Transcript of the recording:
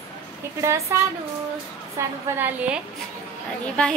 इकडं सानू, सानू पण आली आहे आणि बाहेर.